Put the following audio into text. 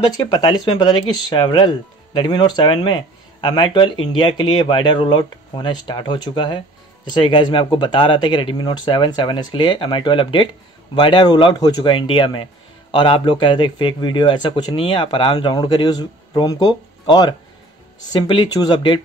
बज के 45 में पता चला कि several Redmi Note 7 में Mi 12 India के लिए wider roll out होना स्टार्ट हो चुका है। जैसे गाइस मैं आपको बता रहा था कि Redmi Note 7, 7S के लिए Mi 12 update wider roll out हो चुका है इंडिया में। और आप लोग कह रहे थे फेक वीडियो, ऐसा कुछ नहीं है। आप आराम से डाउनलोड करिए उस रोम को और simply choose update.